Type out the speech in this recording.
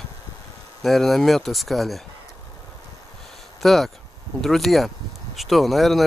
Наверное, мед искали. Так, друзья, что, наверное,